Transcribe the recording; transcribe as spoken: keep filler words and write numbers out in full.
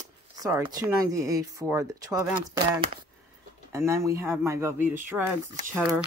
Sorry, two ninety-eight for the twelve ounce bag. And then we have my Velveeta Shreds, the cheddar.